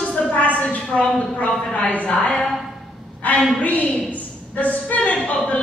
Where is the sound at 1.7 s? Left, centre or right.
Left.